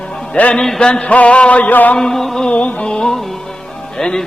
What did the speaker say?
Denizden çayan vuruldu. Deniz.